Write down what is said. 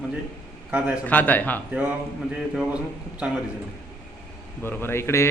म्हणजे खात आहे समजा. खात आहे, हां. तेव्हा म्हणजे तेव्हापासून खूप चांगला रिझल्ट आहे. बरोबर आहे. इकडे.